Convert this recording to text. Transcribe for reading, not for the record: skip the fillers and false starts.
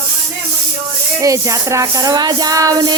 મને મળ્યો રે. એ જાત્રા કરવા જાવને.